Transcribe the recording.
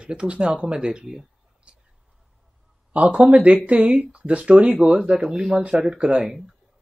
ले। तो उसने आंखों में देख लिया। आंखों में देखते ही the story goes that Angulimal started crying.